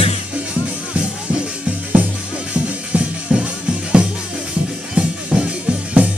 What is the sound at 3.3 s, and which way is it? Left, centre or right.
Music, centre.